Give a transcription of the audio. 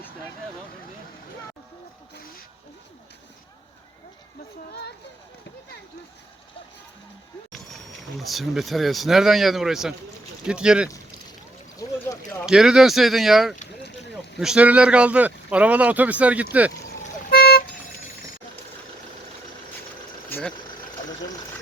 Allah seni beter yesin. Nereden geldin buraya sen? Git geri. Geri dönseydin ya. Müşteriler kaldı. Arabalar, otobüsler gitti. Ne?